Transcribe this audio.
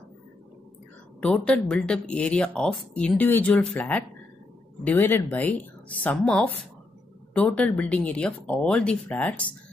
Total built up area of individual flat divided by sum of total building area of all the flats.